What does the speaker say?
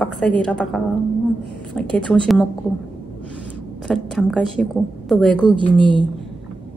빡세게 일하다가 이렇게 점심 먹고 잠깐 쉬고 또 외국인이.